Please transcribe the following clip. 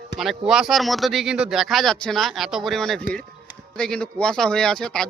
মানে কুয়াশার মধ্য দিয়ে কিন্তু দেখা যাচ্ছে না, এত পরিমাণে ভিড়, কিন্তু কুয়াশা হয়ে আছে তার।